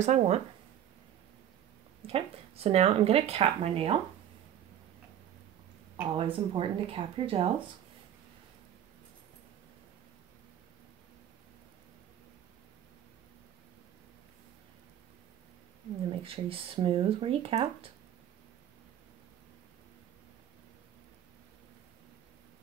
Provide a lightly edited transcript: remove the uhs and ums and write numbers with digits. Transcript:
I want. Okay, so now I'm going to cap my nail. Always important to cap your gels. And make sure you smooth where you capped.